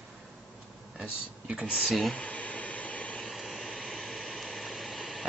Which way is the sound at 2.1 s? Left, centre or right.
Centre.